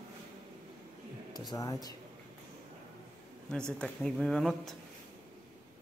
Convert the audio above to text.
Itt az ágy. Nézzétek még, mi van ott.